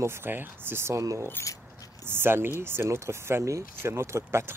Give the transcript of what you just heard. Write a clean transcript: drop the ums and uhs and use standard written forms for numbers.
Nos frères, ce sont nos amis, c'est notre famille, c'est notre patrie.